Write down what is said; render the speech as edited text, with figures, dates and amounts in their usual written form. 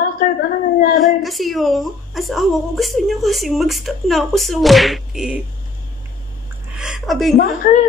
Bakit? Ano nangyari? Kasi yung asawa ko gusto niya kasi mag-stop na ako sa YT. Sabi niya, Bakit?